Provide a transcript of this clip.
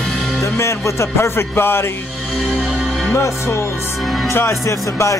The man with the perfect body, muscles, triceps and biceps.